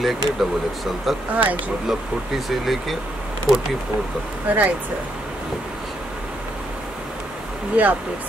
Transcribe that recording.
लेके XXL तक। हाँ जी। मतलब 40 से लेके 44 तक। राइट सर, ये आप देख।